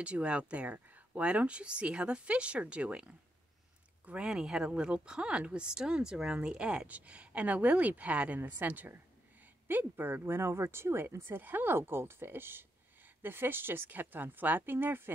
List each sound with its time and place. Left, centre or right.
0.0 s a woman's voice: centre